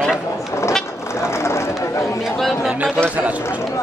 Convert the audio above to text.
El miércoles a las 8.